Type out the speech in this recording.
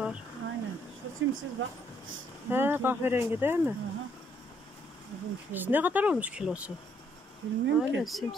Aynen. Şu simsiz bak. He, kahverengi değil mi? Aha. Uzun şöyle. Ne kadar olmuş kilosu? Bilmiyorum ki. Aynen.